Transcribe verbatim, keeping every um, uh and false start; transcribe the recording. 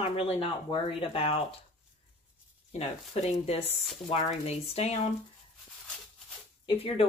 I'm really not worried about, you know, putting this, wiring these down. If your door